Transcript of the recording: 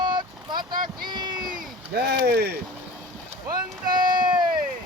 માતા કી જય. વંદે.